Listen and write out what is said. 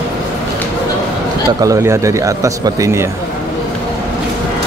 Kita kalau lihat dari atas seperti ini ya.